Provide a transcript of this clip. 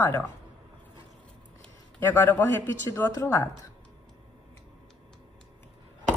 Ó. E agora, eu vou repetir do outro lado.